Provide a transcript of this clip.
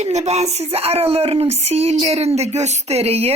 Şimdi ben size aralarının sihirlerini de göstereyim.